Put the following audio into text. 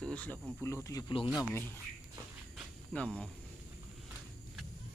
180 70 ngam ni. Ngam oh.